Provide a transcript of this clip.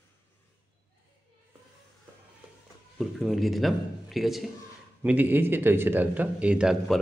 পুরোপুরি মিলিয়ে দিলাম, ঠিক আছে। মিলিয়ে এই যে রয়েছে দাগটা, এই দাগ।